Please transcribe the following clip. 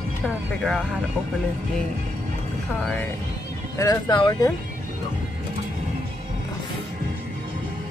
Trying to figure out how to open this gate. The card. And it's not working? No.